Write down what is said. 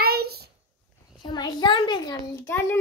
So my zombie girl.